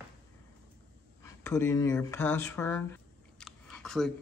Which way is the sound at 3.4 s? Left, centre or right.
Centre.